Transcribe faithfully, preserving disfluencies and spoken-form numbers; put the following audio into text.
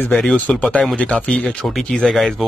Is very useful. पता है मुझे काफी छोटी चीज है गाइस वो।